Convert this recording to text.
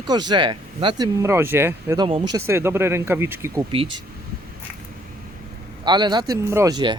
Tylko że na tym mrozie, wiadomo, muszę sobie dobre rękawiczki kupić, ale na tym mrozie